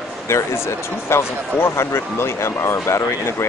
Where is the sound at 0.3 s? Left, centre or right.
Left.